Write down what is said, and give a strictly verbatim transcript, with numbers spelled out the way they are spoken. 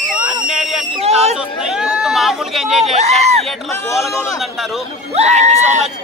అన్ని ఏరియాస్ నుంచి కాల్స్ వస్తున్నాయి. యూత్ మామూలుగా ఎంజాయ్ చేయట్లేదు, థియేటర్లో గోల గోల ఉందంటారు. Thank you so much.